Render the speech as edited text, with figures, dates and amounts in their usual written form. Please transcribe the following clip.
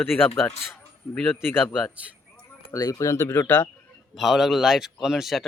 বিলতি গাব গাছ, বিলতি গাব গাছ। তাহলে এই পর্যন্ত ভিডিওটা ভালো লাগলে like, comment, share.